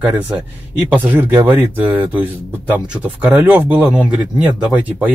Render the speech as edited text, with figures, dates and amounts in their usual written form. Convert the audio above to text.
Кариса. И пассажир говорит, то есть там что-то в Королев было, но он говорит, нет, давайте поедем.